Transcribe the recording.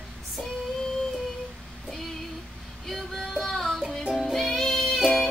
C. You belong with me.